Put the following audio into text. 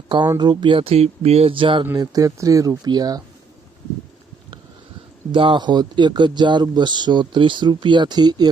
51 રૂપિયાથી 2033 રૂપિયા. દાહોદ 1230 રૂપિયાથી.